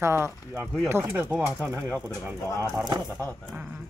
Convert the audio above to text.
아, 그 옆집에서 도마 처음에 한 개 갖고 들어간 거. 아, 바로 받았다, 받았다.